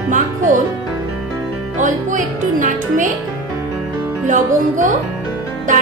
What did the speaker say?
মাখন, অল্প একটু নাটমেগ, লবঙ্গ।